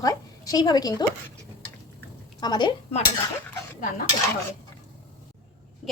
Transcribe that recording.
হয় সেইভাবে কিন্তু আমাদের মাটনটাকে রান্না করতে হবে।